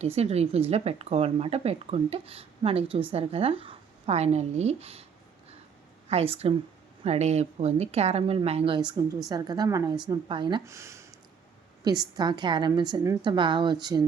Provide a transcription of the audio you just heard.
పెట్టేసి డీప్ ఫ్రిడ్జ్లో పెట్టుకోవాలన్నమాట. పెట్టుకుంటే మనకి చూసారు కదా, finally ice cream ready అయిపోయింది. Caramel mango ice cream చూసారు కదా, మనం వేసిన పైన పిస్తా క్యారమిల్స్ ఎంత బాగా వచ్చింది.